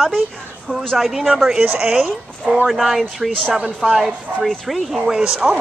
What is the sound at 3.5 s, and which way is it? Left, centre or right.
Speech, centre.